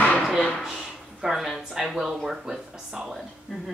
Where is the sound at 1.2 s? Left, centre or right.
Centre.